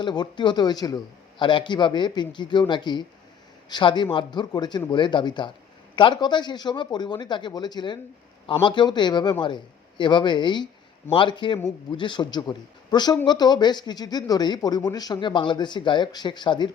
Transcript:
ভর্তি হতে হয়েছিল। আর একইভাবে পিঙ্কিকেও নাকি সাদি মারধর করেছেন বলে দাবি তার। তার কথায় সেই সময় পরীমনি তাকে বলেছিলেন, আমাকেও তো এভাবে মারে, এভাবে এই মার খেয়ে মুখ বুজে সহ্য করি। প্রসঙ্গত, বেশ কিছুদিন ধরেই পরীমনির সঙ্গে বাংলাদেশি গায়ক শেখ সাদির।